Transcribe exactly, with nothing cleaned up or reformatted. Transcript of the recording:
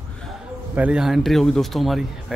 पहले यहाँ एंट्री होगी दोस्तों हमारी।